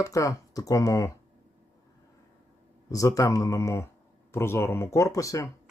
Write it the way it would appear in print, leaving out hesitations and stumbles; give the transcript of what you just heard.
В такому затемненому прозорому корпусі.